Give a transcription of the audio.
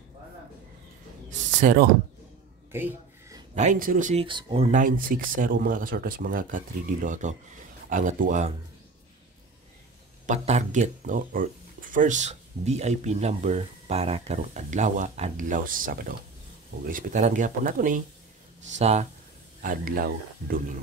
0. Okay? 906 or 960, mga kasortes, mga ka-3D Lotto, ang atuang patarget, no, or first VIP number para karong adlaw, adlaw Sabado. Ug respetaran gihapon nato ni sa adlaw Domingo.